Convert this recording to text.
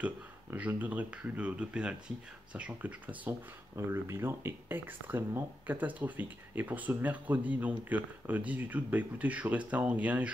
Je ne donnerai plus de penalty, sachant que de toute façon, le bilan est extrêmement catastrophique. Et pour ce mercredi donc 18 août, bah écoutez, je suis resté à Enghien et je